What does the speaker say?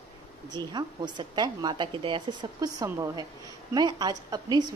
जी हाँ, हो सकता है, माता की दया से सब कुछ संभव है। मैं आज अपनी इस